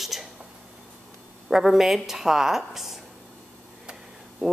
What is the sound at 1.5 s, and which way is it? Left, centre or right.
Speech, centre.